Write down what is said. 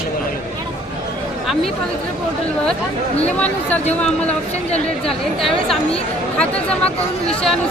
आम्ही पवित्र पोर्टलवर नियमानुसार जेव्हा आम्हाला ऑप्शन जनरेट झाले, त्यावेळेस आम्ही खातं जमा करून विषयानुसार.